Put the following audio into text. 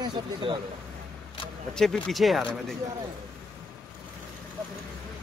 बच्चे भी पीछे आ रहे हैं, मैं देख रहा हूँ।